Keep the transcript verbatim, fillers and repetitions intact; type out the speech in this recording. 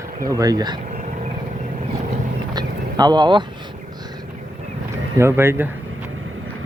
જો ભાઈ ગયા, આવો આવો. જો ભાઈ ગયા.